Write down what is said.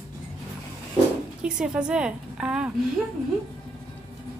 O que que você ia fazer? Ah.